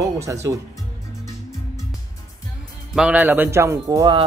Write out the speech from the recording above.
Của Sansui. Vâng, đây là bên trong của.